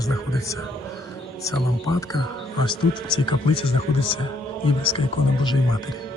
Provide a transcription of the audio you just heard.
Знаходиться ця лампадка, а ось тут, в цій каплиці, знаходиться Іверська ікона Божої Матері.